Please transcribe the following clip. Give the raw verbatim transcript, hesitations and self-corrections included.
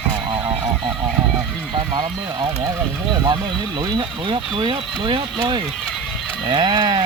เอาเอาเอาเอาเอาเอาเอาวิ่งไปหมาละเมอเอาเอาโอ้โหหมาละเมอนี่ลุยครับลุยครับลุยครับลุยครับลุย แหม